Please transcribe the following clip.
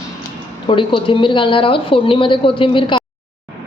थोडी कोथिंबीर घालणार आहोत. फोडणीमध्ये कोथिंबीर.